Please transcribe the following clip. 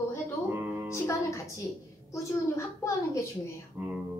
해도 시간을 같이 꾸준히 확보하는 게 중요해요.